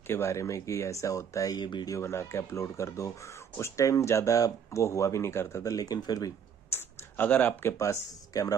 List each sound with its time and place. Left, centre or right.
0.0 s speech: left
1.6 s speech: left
1.9 s speech: left
6.7 s typing: left
7.7 s speech: left